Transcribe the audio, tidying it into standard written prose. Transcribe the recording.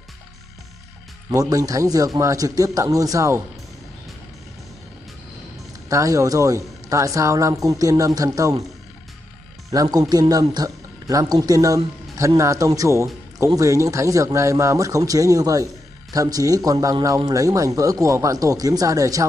Một bình thánh dược mà trực tiếp tặng luôn sao? Ta hiểu rồi, tại sao Lam Cung Tiên Nâm thần tông, Lam Cung Tiên Nâm thân là tông chủ, cũng vì những thánh dược này mà mất khống chế như vậy, thậm chí còn bằng lòng lấy mảnh vỡ của Vạn Tổ kiếm ra để trao.